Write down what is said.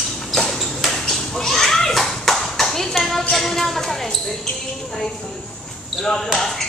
Will, time out ka muna, masakit. 13-19. Dalawa, dalawa.